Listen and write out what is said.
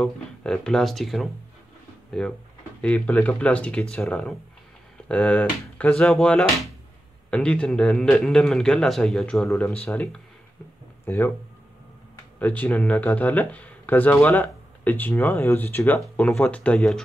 ፕላስቲክ ነው። ይሄ ከፕላስቲክ የተሰራ ነው። ከዛ በኋላ እንዴት እንደምንገል አሳያችኋለሁ። ለምሳሌ ይኸው እቺን እነካታለን። ከዛ በኋላ እችኛዋ ይኸው እዚች ጋር on off ዋ ትታያችሁ።